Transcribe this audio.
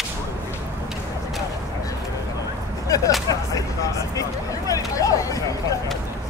You're ready to go.